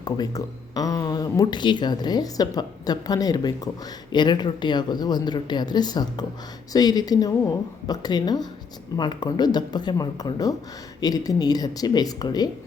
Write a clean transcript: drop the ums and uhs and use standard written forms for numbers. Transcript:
ಹಾಕ್ಕೋಬೇಕು. ಮುಟ್ಕಿಗಾದರೆ ಸ್ವಲ್ಪ ದಪ್ಪನೇ ಇರಬೇಕು. ಎರಡು ರೊಟ್ಟಿ ಆಗೋದು ಒಂದು ರೊಟ್ಟಿ ಆದರೆ ಸಾಕು. ಸೊ ಈ ರೀತಿ ನಾವು ಬಕ್ರಿನ ಮಾಡಿಕೊಂಡು ದಪ್ಪಗೆ ಮಾಡಿಕೊಂಡು ಈ ರೀತಿ ನೀರು ಹಚ್ಚಿ ಬೇಯಿಸ್ಕೊಳ್ಳಿ.